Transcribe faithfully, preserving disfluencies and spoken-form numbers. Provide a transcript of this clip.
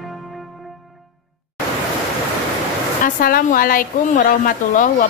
Assalamualaikum warahmatullahi.